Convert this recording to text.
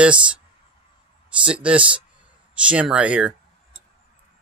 This shim right here.